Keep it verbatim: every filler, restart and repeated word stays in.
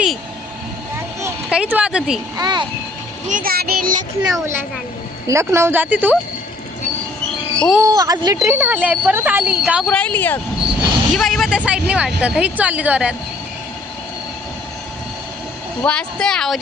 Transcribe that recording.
काहीच वाजती. ही गाडी लखनौला चालली. लखनौ जाती तू? ओ, आजली ट्रेन आली आहे, परत आली, गाव राहिली एक. ही बा, ही बा, त्या साईडने वाटतं काहीच चालली जोरात. वाजतंय आवाज.